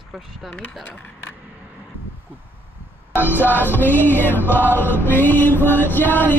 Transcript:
Första middag då. Baptize me in a bottle of bean for Johnny.